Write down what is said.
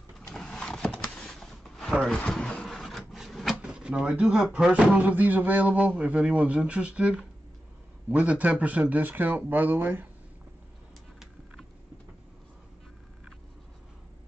All right. Now I do have personals of these available if anyone's interested, with a 10% discount, by the way.